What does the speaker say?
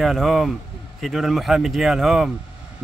ديالهم، كيديروا المحامي ديالهم.